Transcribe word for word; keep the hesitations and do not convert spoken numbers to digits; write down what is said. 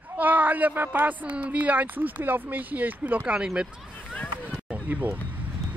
Oh, alle verpassen. Wieder ein Zuspiel auf mich hier. Ich spiele doch gar nicht mit. Oh, Ibo.